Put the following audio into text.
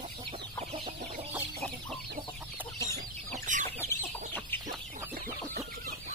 (no speech)